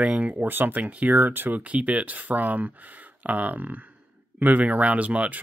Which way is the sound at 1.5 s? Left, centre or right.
Right.